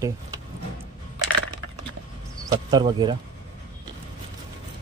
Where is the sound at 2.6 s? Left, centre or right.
Centre.